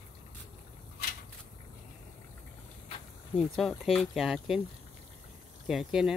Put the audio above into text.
Ninh zorqv tei jaax jienv, jaax jienv naaiv.